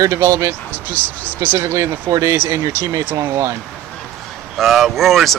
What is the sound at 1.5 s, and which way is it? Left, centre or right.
Speech, right.